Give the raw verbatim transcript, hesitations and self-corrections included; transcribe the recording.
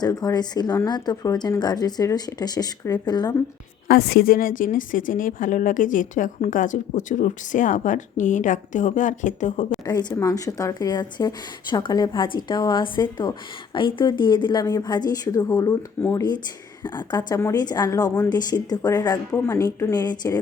ঘরে ছিল না, তো ফ্রোজেন গাজর ছিল, সেটা শেষ করে ফেললাম। আর সিজনের জিনিস সিজনেই ভালো লাগে, যেহেতু এখন গাজর প্রচুর উঠছে, আবার নিয়ে রাখতে হবে আর খেতে হবে। এই যে মাংস তরকারি আছে, সকালে ভাজিটাও আছে, তো এই তো দিয়ে দিলাম এই ভাজি। শুধু হলুদ, মরিচ, কাঁচামরিচ আর লবণ দিয়ে সিদ্ধ করে রাখবো, মানে একটু নেড়ে চেড়ে।